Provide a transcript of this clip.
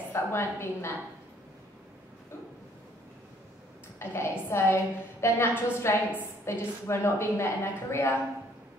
That weren't being met. Okay, so their natural strengths, they just were not being met in their career.